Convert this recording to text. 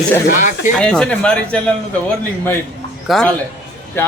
અહીંયા છે ને મારી ચેનલ નું તો વોર્નિંગ મારી કા? કાલે. કે.